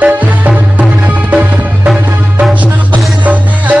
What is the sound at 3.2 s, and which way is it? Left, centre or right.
Music, right.